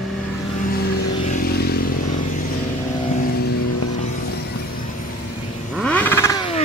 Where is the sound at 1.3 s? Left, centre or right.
Left.